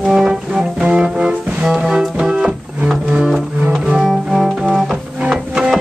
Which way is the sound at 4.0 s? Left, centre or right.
Centre.